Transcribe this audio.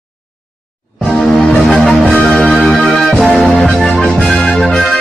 (no speech)